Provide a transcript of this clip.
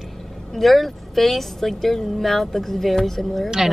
Their face, like their mouth looks very similar. I